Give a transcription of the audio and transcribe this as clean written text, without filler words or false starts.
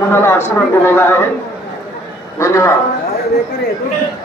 आशीर्वाद दिलेला आहे. धन्यवाद.